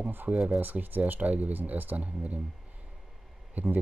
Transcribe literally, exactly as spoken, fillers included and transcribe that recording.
Früher wäre es richtig sehr steil gewesen. Erst dann hätten wir dem, hätten wir.